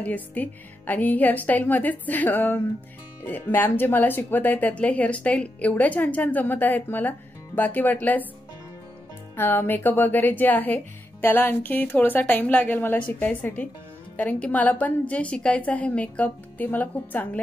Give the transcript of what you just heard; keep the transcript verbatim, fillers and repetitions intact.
असती. आणि हेअरस्टाईलमध्येच मॅम जे मला शिकवत आहे त्यातले हेअरस्टाईल एवढ्या छान छान जमत आहेत मला. बाकी वाटल्यास मेकअप वगैरे जे आहे त्याला आणखी थोडासा टाइम लागेल मला शिकायसाठी, कारण की मला पण जे शिकायचं आहे मेकअप ते मला खूप चांगलं.